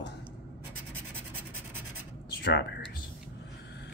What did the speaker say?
Strawberries.